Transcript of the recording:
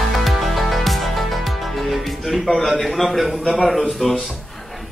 Víctor y Paula, tengo una pregunta para los dos.